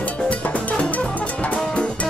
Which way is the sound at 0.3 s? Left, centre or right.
Left.